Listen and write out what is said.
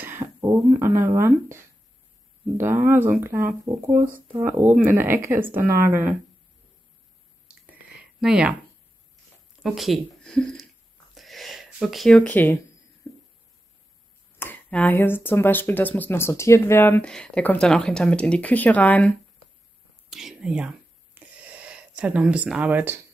Oben an der Wand, da so ein kleiner Fokus, da oben in der Ecke ist der Nagel. Naja, okay. Okay, okay. Ja, hier ist zum Beispiel, das muss noch sortiert werden. Der kommt dann auch hinter mit in die Küche rein. Naja, ist halt noch ein bisschen Arbeit.